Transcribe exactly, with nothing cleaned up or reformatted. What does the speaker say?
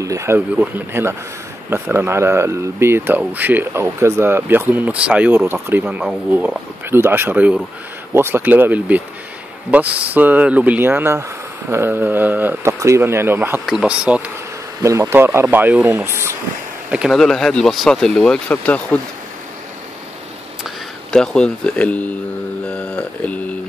اللي حابب يروح من هنا مثلا على البيت أو شيء أو كذا بياخذوا منه تسعة يورو تقريبا أو بحدود عشرة يورو، وصلك لباب البيت. باص لوبليانا آه، تقريبا يعني محطة الباصات من المطار أربعة يورو ونص، لكن هدول هذه الباصات اللي واقفة بتاخد بتاخذ ال-.